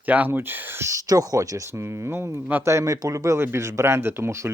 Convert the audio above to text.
Тягнуть що хочеш. Ну, на те ми й полюбили більш бренди, тому що.